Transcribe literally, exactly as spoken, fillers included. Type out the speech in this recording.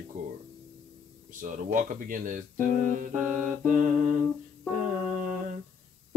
Chord. So the walk up again is da, da, dun, dun.